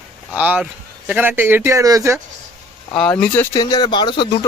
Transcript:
আর এখানে একটা এটিআই রয়েছে, আর নিচে স্ট্রেঞ্জারে 1200 দুটো।